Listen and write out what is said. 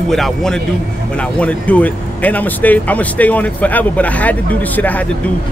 What I want to do when I want to do it, and I'ma stay on it forever. But I had to do the shit I had to do.